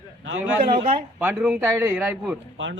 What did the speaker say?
तुमचं नाव काय? पांडुरंग तायडे, रायपूर.